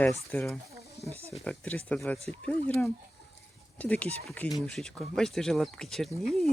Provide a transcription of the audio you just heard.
Шестеро. Ось так, 325 грам. Це такий спокійнюшечко. Бачите, вже лапки чорні.